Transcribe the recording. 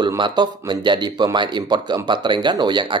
Kulmatov menjadi pemain impor keempat Terengganu yang